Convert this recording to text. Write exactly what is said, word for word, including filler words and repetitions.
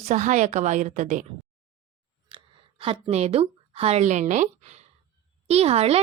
ಸಹಾಯಕವಾಗಿರುತ್ತದೆ. ಹತ್ತನೇದು ಹರಳೆಣ್ಣೆ. ಈ ಹರಳೆಣ್ಣೆ.